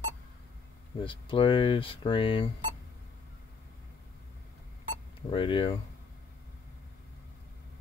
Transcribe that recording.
Display, screen, radio.